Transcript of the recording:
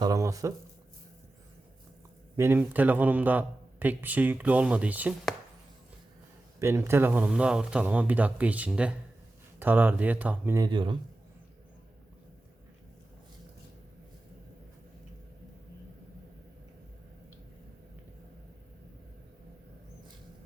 Taraması. Benim telefonumda pek bir şey yüklü olmadığı için benim telefonumda ortalama bir dakika içinde tarar diye tahmin ediyorum.